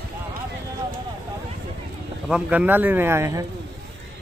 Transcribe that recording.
अब हम गन्ना लेने आए हैं।